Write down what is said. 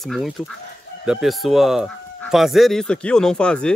Muito da pessoa fazer isso aqui ou não fazer.